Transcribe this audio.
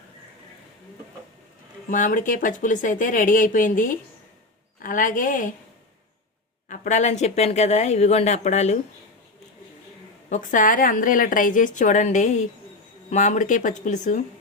మామిడికాయ పచ్చిపులుసు అయితే రెడీ అయిపోయింది. అలాగే అప్పడాలు అని చెప్పాను కదా, ఇవిగోండి అప్పడాలు. ఒకసారి అందరూ ఇలా ట్రై చేసి చూడండి మామిడికాయ పచ్చిపులుసు.